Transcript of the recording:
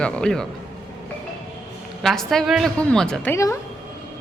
বাবা, ওলে বাবা, রাস্তায় বেরোলে খুব মজা, তাই না মা?